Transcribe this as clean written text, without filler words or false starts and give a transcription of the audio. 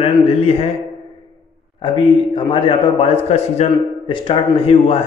Rain lily है। अभी हमारे यहाँ पर बारिश का सीजन स्टार्ट नहीं हुआ।